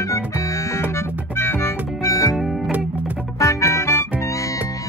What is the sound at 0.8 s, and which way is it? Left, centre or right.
Music, left.